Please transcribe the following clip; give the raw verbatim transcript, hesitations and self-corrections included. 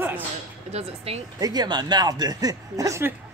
Smell it. Does it stink? It get my mouth. No.